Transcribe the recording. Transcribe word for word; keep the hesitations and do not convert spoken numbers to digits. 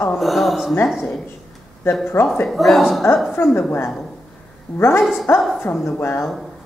On God's message, the prophet rose up from the well, right up from the well.